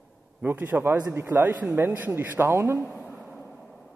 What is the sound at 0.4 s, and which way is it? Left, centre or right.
A man's voice, right.